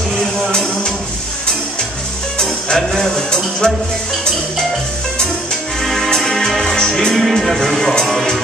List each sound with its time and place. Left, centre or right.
0.5 s music: left
2.3 s music: centre
5.8 s music: centre
7.2 s music: centre